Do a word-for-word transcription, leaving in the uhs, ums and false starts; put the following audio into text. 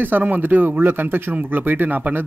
சாரும் வந்துட்டு உள்ள கன்ஃபெக்ஷன் ரூமுக்குள்ள போயிட்டு நான் பண்ணது.